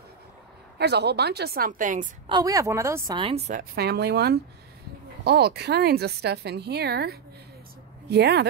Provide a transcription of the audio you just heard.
There's a whole bunch of somethings. Oh, we have one of those signs, that family one. All kinds of stuff in here. Yeah,